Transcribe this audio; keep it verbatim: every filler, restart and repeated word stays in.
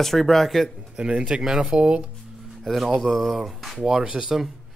Accessory bracket and the intake manifold, and then all the water system.